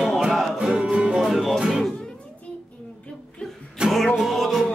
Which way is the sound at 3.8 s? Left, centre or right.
Centre.